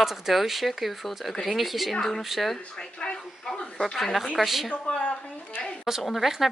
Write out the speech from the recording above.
Schattig doosje. Kun je bijvoorbeeld ook ringetjes in doen of zo. Voor op je nachtkastje. Ik was onderweg naar